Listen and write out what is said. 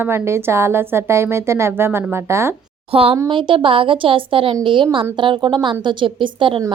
అండి, చాలా టైం అయితే నవ్వామన్నమాట. హోమం అయితే బాగా చేస్తారండి, మంత్రాలు కూడా మనతో చెప్పిస్తారనమాట.